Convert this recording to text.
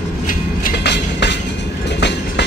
(no speech)